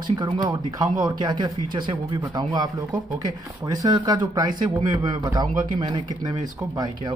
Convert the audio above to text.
करूंगा और दिखाऊंगा और क्या क्या फीचर्स है वो भी बताऊंगा आप लोगों को। ओके, और इसका जो प्राइस है वो मैं बताऊंगा कि मैंने कितने में इसको बाय किया।